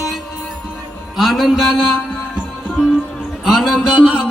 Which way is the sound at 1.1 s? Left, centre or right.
Centre.